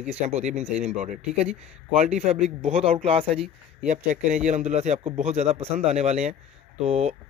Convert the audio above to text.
की स्टैंप होती है बिन सईद एम्ब्रॉयडर्ड, ठीक है जी। क्वालिटी फैब्रिक बहुत आउट क्लास है जी, ये आप चेक करें जी, अल्हम्दुलिल्लाह से आपको बहुत ज़्यादा पसंद आने वाले हैं। तो।